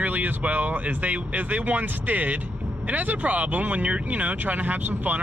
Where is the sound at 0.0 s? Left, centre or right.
Right.